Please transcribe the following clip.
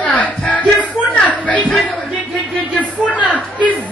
Ndifuna.